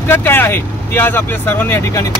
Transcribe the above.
हकीकत काय आहे ती आज आपल्या सर्वांना या ठिकाणी.